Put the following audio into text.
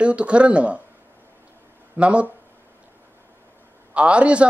කටයුතු කරනවා. නමුත් ආර්ය